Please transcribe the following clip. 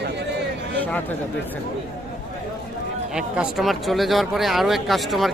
7,000। দেখছেন, এক কাস্টমার চলে যাওয়ার পরে আরও এক কাস্টমার।